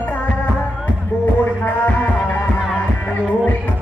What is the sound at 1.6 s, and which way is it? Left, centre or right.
Music, left.